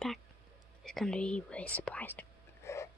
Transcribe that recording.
Back. He's gonna be really surprised.